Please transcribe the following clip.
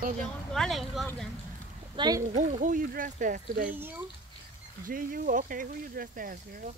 My name is Logan. Who you dressed as today? GU. GU? Okay, who you dressed as, girl?